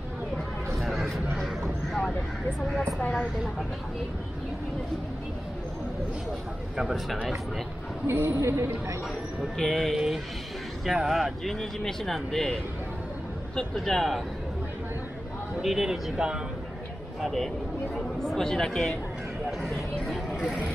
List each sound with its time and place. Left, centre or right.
0.7 s a sound: centre
1.9 s vehicle: centre
6.8 s speech: centre
8.1 s a woman's voice: right
9.6 s speech: centre
9.9 s speech: centre
13.6 s speech: centre
15.6 s speech: centre
19.6 s a sound: centre